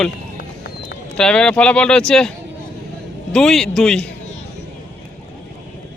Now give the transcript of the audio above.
টাইব্রেকারের ফলাফল রয়েছে 2-2।